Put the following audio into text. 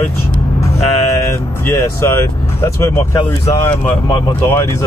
And yeah, so that's where my calories are and my diet is.